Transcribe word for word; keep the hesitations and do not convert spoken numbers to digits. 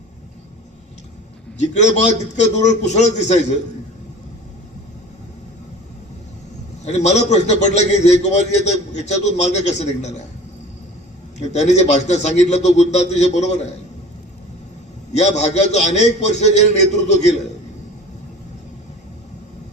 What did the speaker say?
जिकडे बघा तितकं दूर कुसळच दिसायचं. आणि मला प्रश्न पडला की जयकुमारजी आता याच्यातून मार्ग कसा निघणार आहे? त्यांनी जे भाषणात सांगितलं तो मुद्दा अतिशय बरोबर आहे. या भागाचं अनेक वर्ष ज्यांनी नेतृत्व केलं.